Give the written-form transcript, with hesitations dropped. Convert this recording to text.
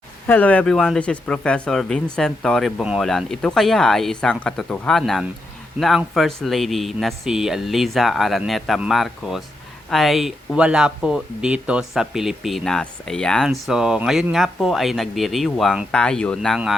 Hello everyone, this is Professor Vincent Torre Bongolan. Ito kaya ay isang katotohanan na ang First Lady na si Liza Araneta Marcos ay wala po dito sa Pilipinas. Ayan, so ngayon nga po ay nagdiriwang tayo ng